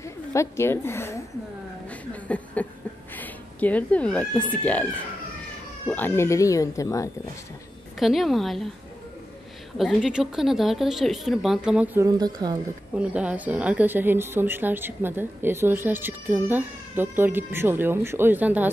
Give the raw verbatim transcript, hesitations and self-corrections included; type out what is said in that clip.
Bak gördün. Gördün mü bak nasıl geldi. Bu annelerin yöntemi arkadaşlar. Kanıyor mu hala? Az önce çok kanadı arkadaşlar. Üstünü bantlamak zorunda kaldık. Onu daha sonra. Arkadaşlar henüz sonuçlar çıkmadı. E, sonuçlar çıktığında doktor gitmiş oluyormuş. O yüzden daha